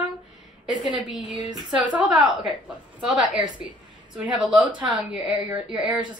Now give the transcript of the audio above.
Tongue is going to be used, so it's all about, okay, look, it's all about airspeed. So when you have a low tongue, your air is just